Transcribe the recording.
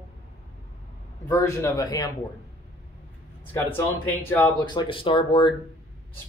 Version of a hamboard. It's got its own paint job, looks like a starboard.